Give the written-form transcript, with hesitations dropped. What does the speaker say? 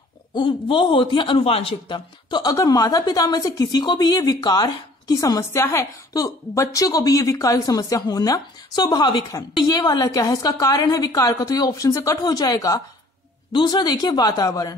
वो होती है अनुवांशिकता। तो अगर माता पिता में से किसी को भी ये विकार की समस्या है तो बच्चे को भी ये विकार की समस्या होना स्वाभाविक है। तो ये वाला क्या है, इसका कारण है विकार का, तो ये ऑप्शन से कट हो जाएगा। दूसरा देखिए वातावरण।